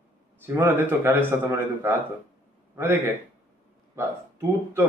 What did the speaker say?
Simone ha detto che Ale è stato maleducato. Ma di che? Ma tutto.